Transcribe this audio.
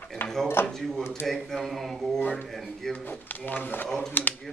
In the hope that you will take them on board and give one the ultimate gift.